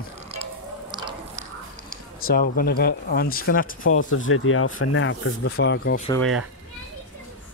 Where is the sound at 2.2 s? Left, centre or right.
Left.